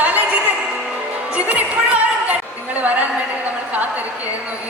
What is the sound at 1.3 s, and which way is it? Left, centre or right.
Music, right.